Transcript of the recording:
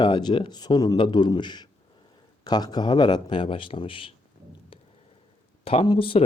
Ağacı sonunda durmuş. Kahkahalar atmaya başlamış. Tam bu sırada.